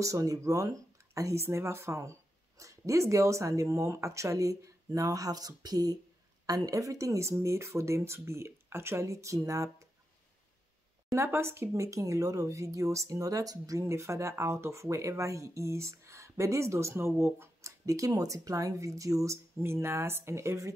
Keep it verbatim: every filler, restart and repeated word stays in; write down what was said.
On a run and he's never found. These girls and the mom actually now have to pay, and everything is made for them to be actually kidnapped. Kidnappers keep making a lot of videos in order to bring the father out of wherever he is, but this does not work. They keep multiplying videos, menace and everything.